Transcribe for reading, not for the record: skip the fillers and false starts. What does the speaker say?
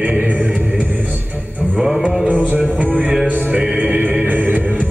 Vabaduse puiesteel.